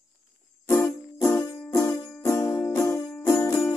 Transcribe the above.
(no speech)